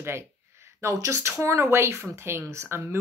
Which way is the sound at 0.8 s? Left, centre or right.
Right.